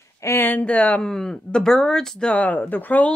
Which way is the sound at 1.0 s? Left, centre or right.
Centre.